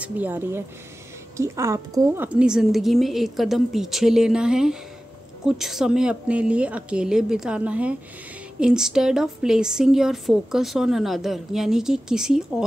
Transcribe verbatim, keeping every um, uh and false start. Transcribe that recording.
भी आ रही है कि आपको अपनी ज़िंदगी में एक कदम पीछे लेना है, कुछ समय अपने लिए अकेले बिताना है। Instead of placing your focus on another, यानी कि किसी और।